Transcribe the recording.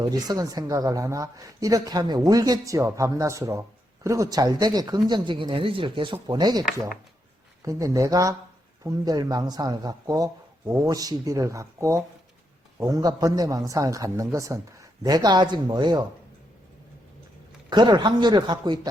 어리석은 생각을 하나? 이렇게 하면 울겠죠. 밤낮으로. 그리고 잘되게 긍정적인 에너지를 계속 보내겠죠. 근데 내가 분별망상을 갖고 오시비를 갖고 온갖 번뇌망상을 갖는 것은 내가 아직 뭐예요? 그럴 확률을 갖고 있다.